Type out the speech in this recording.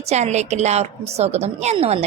ചാനലിലേക്ക് എല്ലാവർക്കും സ്വാഗതം. ഞാൻ ഇന്ന് വന്ന്.